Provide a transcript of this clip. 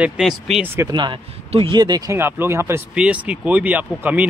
देखते हैं स्पेस कितना है, तो ये देखेंगे आप लोग यहाँ पर स्पेस की कोई भी आपको कमी।